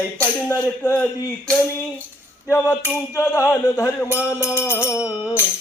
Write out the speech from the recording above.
पडणार कधी कमी तेव्हा तुमच्या दान धर्माला.